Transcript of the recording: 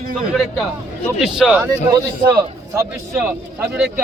2400 টাকা, 2400, 2500, 2600, 26 টাকা।